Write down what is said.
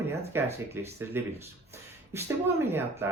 Ameliyat gerçekleştirilebilir. İşte bu ameliyatlar.